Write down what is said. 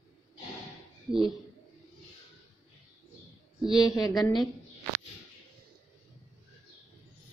ये है गन्ने।